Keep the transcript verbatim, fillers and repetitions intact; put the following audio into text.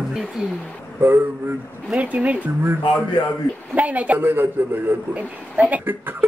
मिर्ची मिर्ची मिर्ची आधी आधी। नहीं नहीं चलेगा चलेगा कोई। पहले।